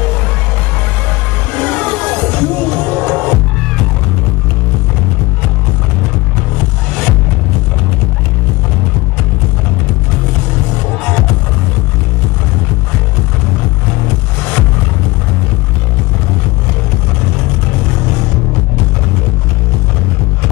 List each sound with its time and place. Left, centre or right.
1.5 s music: left